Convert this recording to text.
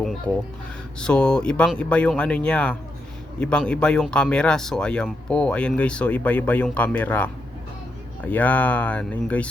Ko. So ibang-iba yung ano niya. Ibang-iba yung camera. So ayan po. Ayan guys, so iba-iba yung camera. Ayan, ayun guys.